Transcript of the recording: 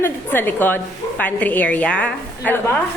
Ano dito sa likod? Pantry area? Ano?